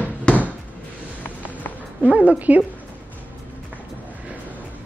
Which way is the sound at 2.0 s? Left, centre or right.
Right.